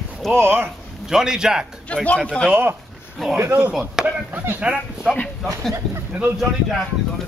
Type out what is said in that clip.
For Johnny Jack waits at the door. Little, shut up, stop, stop. Little Johnny Jack is on his